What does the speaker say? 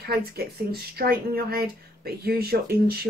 Okay to get things straight in your head, but use your intuition.